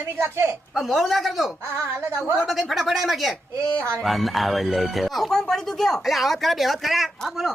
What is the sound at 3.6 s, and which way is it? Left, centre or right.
Speech, right.